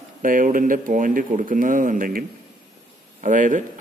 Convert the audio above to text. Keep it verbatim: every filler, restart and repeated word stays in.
ഡയോഡിന്റെ പോയിന്റ് കൊടുക്കുന്നതെന്നുണ്ടെങ്കിൽ, അതായത്.